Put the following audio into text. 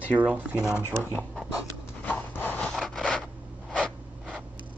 Material Phenoms rookie.